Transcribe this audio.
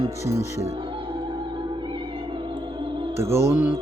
진실. 뜨거운.